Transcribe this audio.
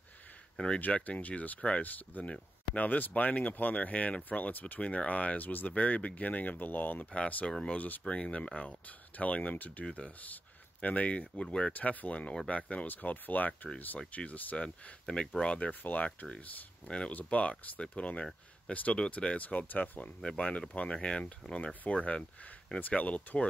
and rejecting Jesus Christ, the new. Now this binding upon their hand and frontlets between their eyes was the very beginning of the law in the Passover, Moses bringing them out, telling them to do this. And they would wear tefillin, or back then it was called phylacteries, like Jesus said, they make broad their phylacteries. And it was a box they put on their, they still do it today, it's called tefillin. They bind it upon their hand and on their forehead, and it's got little Torah.